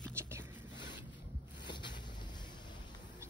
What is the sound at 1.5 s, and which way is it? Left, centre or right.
Vehicle, centre.